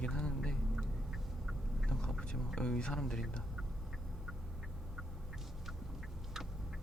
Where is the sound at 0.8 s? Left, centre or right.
Centre.